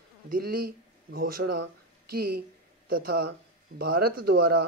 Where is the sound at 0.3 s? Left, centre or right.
Right.